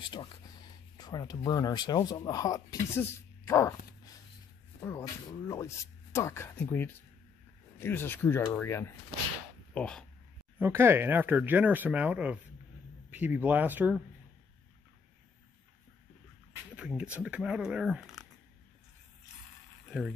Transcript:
Stuck. Try not to burn ourselves on the hot pieces. Oh, it's really stuck. I think we need to use a screwdriver again. Oh. Okay, and after a generous amount of PB Blaster, if we can get some to come out of there. There we